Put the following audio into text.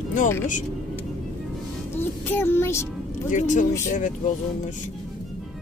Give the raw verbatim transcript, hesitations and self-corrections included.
Ne olmuş? Yırtılmış. Yırtılmış, evet, bozulmuş.